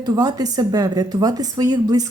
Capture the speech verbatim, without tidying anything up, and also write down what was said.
Врятувати себе, врятувати своїх близьких.